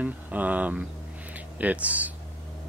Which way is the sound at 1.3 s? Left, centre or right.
Right.